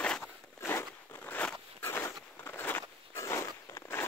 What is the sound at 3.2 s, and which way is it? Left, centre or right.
Walk, left.